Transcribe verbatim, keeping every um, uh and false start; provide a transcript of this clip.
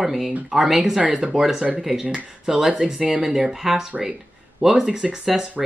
Our main concern is the board of certification. So let's examine their pass rate. What was the success rate?